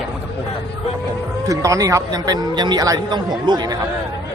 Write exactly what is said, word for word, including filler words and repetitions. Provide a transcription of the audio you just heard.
ยงมันจะปูนครับผม ถึงตอนนี้ครับยังเป็นยังมีอะไรที่ต้องห่วงลูกอีกไหมครับ